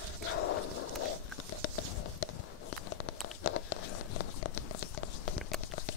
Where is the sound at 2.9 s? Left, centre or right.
Left.